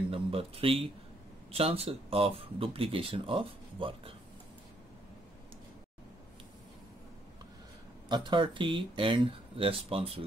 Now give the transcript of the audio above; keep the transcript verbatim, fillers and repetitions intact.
Number three, chances of duplication of work. Authority and responsibility.